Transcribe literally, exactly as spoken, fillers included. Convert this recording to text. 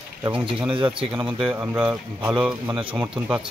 এবং যেখানে যাচ্ছি এখানের মধ্যে আমরা ভালো মানে সমর্থন পাচ্ছি।